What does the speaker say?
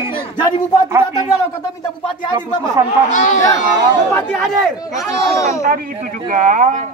Jadi bupati datang kalau kata minta bupati hadir, Bapak. Keputusan tadi itu juga. Bupati hadir. Keputusan tadi itu juga.